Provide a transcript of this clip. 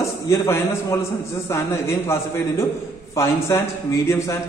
ഈ ഒരു ഫൈനസ് മോഡൽ അനുസരിച്ച് sand again classified into fine sand, medium sand.